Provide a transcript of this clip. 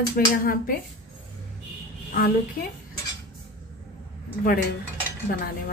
आज मैं यहाँ पे आलू के बड़े बनाने वाली।